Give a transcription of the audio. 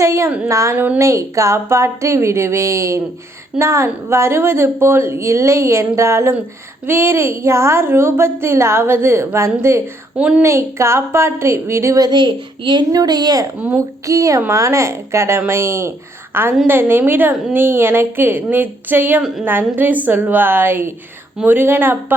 நிச்சயம் நான் உன்னை காப்பாற்றி விடுவேன். நான் வருவது போல் இல்லை என்றாலும் வேறு யார் ரூபத்திலாவது வந்து உன்னை காப்பாற்றி விடுவதே என்னுடைய முக்கியமான கடமை. அந்த நிமிடம் நீ எனக்கு நிச்சயம் நன்றி சொல்வாய். முருகனப்பா.